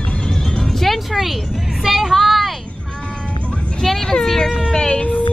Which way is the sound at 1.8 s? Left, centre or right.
Centre.